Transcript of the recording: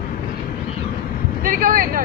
Did it go in? No.